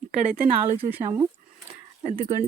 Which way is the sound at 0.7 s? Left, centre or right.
Centre.